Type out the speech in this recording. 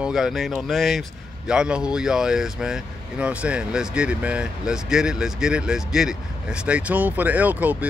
Don't gotta name no names. Y'all know who y'all is, man. You know what I'm saying? Let's get it, man. Let's get it. Let's get it. Let's get it. And stay tuned for the Elko build.